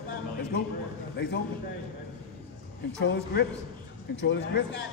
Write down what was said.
Let's go. Legs open. Control his grips. Control his grips.